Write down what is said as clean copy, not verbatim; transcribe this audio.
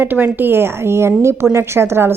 అటువంటి ఈ అన్ని పుణ్యక్షేత్రాలు.